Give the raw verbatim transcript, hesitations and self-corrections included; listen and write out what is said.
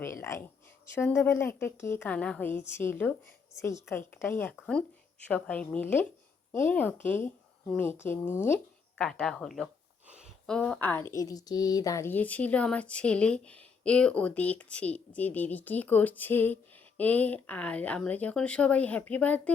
বেলায় সন্ধ্যাবেলা একটা কেক আনা হয়েছিল, সেই কেকটাই এখন সবাই মিলে এ ওকে মেয়েকে নিয়ে কাটা হলো। ও আর এদিকে দাঁড়িয়েছিল আমার ছেলে, এ ও দেখছে যে দিদি কী করছে। এ আর আমরা যখন সবাই হ্যাপি বার্থডে।